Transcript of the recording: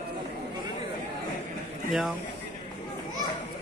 Yang.